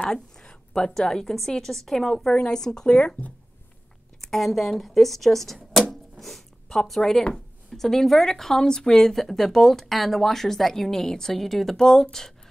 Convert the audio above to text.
But you can see it just came out very nice and clear. And then this just pops right in. So the inverter comes with the bolt and the washers that you need. So you do the bolt,